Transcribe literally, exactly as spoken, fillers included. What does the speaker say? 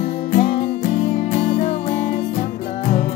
Can hear the west wind blow.